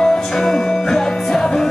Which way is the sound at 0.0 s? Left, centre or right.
Centre.